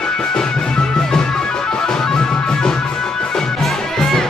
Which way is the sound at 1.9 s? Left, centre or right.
Centre.